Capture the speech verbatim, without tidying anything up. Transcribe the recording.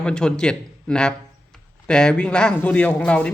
มันชนเจ็ดนะครับ แต่วิ่งล่างตัวเดียวของเรานี่